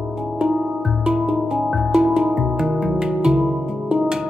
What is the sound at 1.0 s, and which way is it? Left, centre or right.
Music, right.